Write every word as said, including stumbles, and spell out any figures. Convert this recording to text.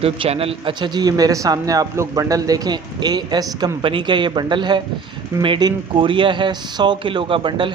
YouTube channel. अच्छा जी, ये मेरे सामने आप लोग बंडल देखें, A S company का ये बंडल है, मेड इन कोरिया है, सौ किलो का बंडल।